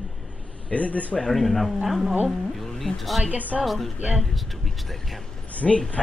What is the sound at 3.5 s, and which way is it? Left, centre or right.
Speech, centre.